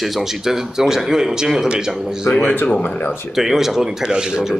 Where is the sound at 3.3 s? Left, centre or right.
Centre.